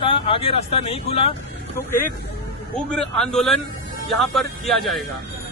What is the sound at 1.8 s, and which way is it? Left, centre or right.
A man's voice, centre.